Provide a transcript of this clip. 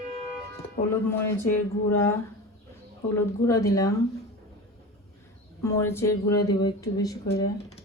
হলুদ মরিচের গুঁড়া, হলুদ গুঁড়া দিলাম, মরিচের গুঁড়া দিব একটু বেশি করে।